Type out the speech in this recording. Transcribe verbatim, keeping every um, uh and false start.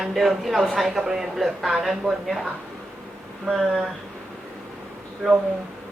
อันเดิมที่เราใช้กับบริเวณเปลือกตาด้านบนเนี่ยค่ะ มา ลง